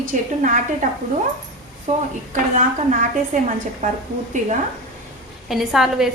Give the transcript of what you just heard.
ఈ చెట్టు నాటేటప్పుడు సో ఇక్కడ దాకా నాటేసేయమని చెప్పారు పూర్తిగా. ఎన్నిసార్లు.